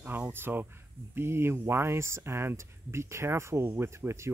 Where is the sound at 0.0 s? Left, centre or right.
Right.